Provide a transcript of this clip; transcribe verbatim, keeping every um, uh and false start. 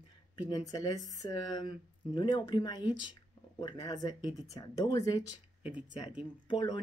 Bineînțeles, nu ne oprim aici, urmează ediția douăzeci, ediția din Polonia.